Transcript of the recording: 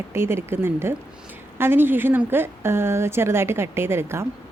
Cut ചെയ്തെടുക്കുന്നുണ്ട്. അതിനുശേഷം നമുക്ക് ചെറുതായിട്ട് കട്ട് ചെയ്തെടുക്കാം.